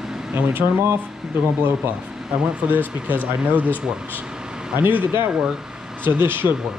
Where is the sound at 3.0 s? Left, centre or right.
Right.